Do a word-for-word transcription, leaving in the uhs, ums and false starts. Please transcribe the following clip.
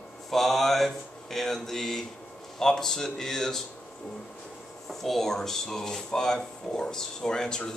Five, and the opposite is four, so five fourths. So our answer